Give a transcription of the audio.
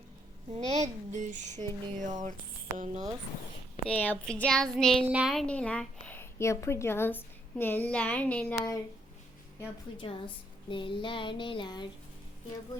Ne düşünüyorsunuz? Ne yapacağız? Neler neler yapacağız? Neler neler yapacağız? Neler neler yapacağız?